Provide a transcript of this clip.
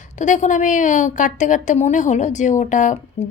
তো দেখুন, আমি কাটতে কাটতে মনে হলো যে ওটা